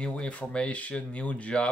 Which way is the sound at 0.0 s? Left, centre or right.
Left.